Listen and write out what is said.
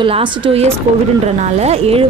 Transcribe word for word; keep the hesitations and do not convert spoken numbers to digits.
Last two years கோவிடுன்றனால ஏழு.